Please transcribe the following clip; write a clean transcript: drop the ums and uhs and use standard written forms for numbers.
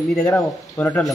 మీ దగ్గర కొనేటోళ్ళు.